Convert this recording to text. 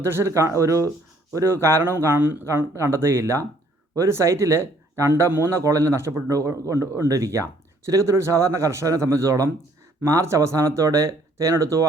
പ്രത്യക്ഷത്തിൽ ഒരു കാരണവും കണ്ടെത്തുകയില്ല. ഒരു സൈറ്റിൽ രണ്ടോ മൂന്നോ കോളനി നഷ്ടപ്പെട്ടു കൊണ്ടിരിക്കാം. ചുരുക്കത്തിൽ ഒരു സാധാരണ കർഷകനെ സംബന്ധിച്ചിടത്തോളം മാർച്ച് അവസാനത്തോടെ തേനെടുത്തോ.